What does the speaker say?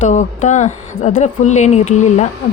ಹೋಗ್ತಾ, ಆದರೆ ಫುಲ್ ಏನು ಇರಲಿಲ್ಲ.